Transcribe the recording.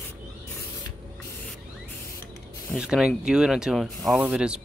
I'm just gonna do it until all of it is